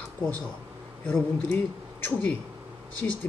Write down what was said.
바꿔서 여러분들이 초기 시스템.